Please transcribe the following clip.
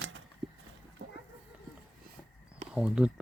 Avdut.